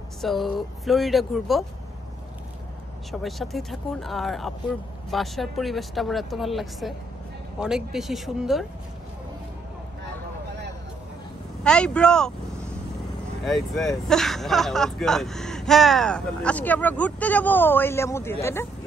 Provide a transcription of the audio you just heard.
So Florida ঘুরবো, সবাই সাথেই থাকুন। আর আপুর বাসার পরিবেশটা আমার এত ভালো লাগছে, অনেক বেশি সুন্দর। Hey bro. Hey, it's this. What's good? হ্যাঁ, আজকে আমরা ঘুরতে যাব এই লেমো দিয়ে, তাই না?